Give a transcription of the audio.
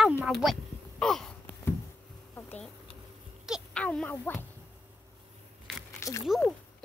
Out my way. Oh, dang. Get out my way. You.